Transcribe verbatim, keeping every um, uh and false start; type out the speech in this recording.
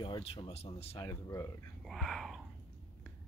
Yards from us on the side of the road. Wow.